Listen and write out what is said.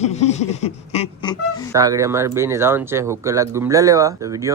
તો આગળ અમારે બેને જવાનું છે હુકેલા ગુમલા લેવા. તો વિડીયો.